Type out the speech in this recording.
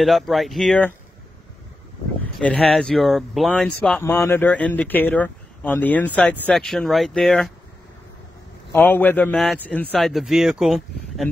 It up right here. It has your blind spot monitor indicator on the inside section right there. All weather mats inside the vehicle. And